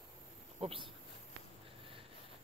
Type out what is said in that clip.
Whoops.